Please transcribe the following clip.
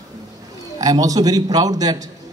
I am also very proud that